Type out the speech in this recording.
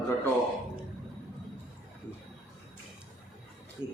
โตๆ